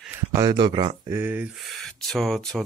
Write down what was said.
Ale dobra, co